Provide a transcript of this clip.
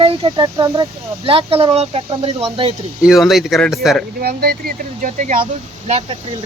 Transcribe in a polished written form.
ಏಕೈಕ ಟ್ರ್ಯಾಕ್ಟರ್ ಅಂದ್ರೆ, black colour ಒಳಗೆ ಟ್ರ್ಯಾಕ್ಟರ್ ಅಂದ್ರೆ ಇದು ಒಂದೈತ್ರಿ. ಇದು ಒಂದೈತಿ, ಕರೆಕ್ಟ್ ಸರ್. ಇದು ಒಂದೈತ್ರಿ. ಇದ್ರ ಜೊತೆಗೆ ಯಾವ್ದು ಬ್ಲ್ಯಾಕ್ ಟ್ರ್ಯಾಕ್ಟರ್ ಇಲ್ರಿ.